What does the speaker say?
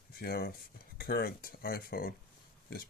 If you have a current iPhone, this